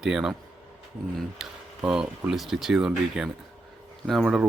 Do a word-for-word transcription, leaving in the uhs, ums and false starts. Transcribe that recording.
ചെയ്യണം. അപ്പോൾ പുള്ളി സ്റ്റിച്ച് ചെയ്തുകൊണ്ടിരിക്കുകയാണ്. പിന്നെ നമ്മുടെ.